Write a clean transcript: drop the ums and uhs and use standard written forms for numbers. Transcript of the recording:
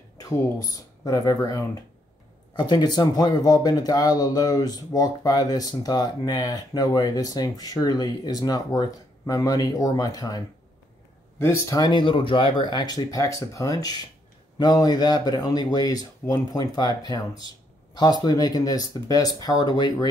tools that I've ever owned. I think at some point we've all been at the Isle of Lowe's, walked by this and thought, nah, no way, this thing surely is not worth my money or my time. This tiny little driver actually packs a punch. Not only that, but it only weighs 1.5 pounds, possibly making this the best power to weight